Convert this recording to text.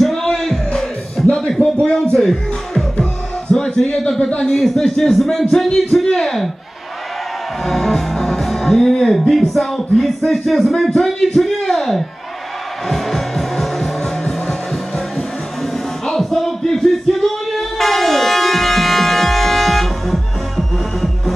Małych, dla tych pompujących. Słuchajcie, jedno pytanie, jesteście zmęczeni czy nie? Nie, nie, nie, Deep South, jesteście zmęczeni czy nie? Absolutnie wszystkie dłonie!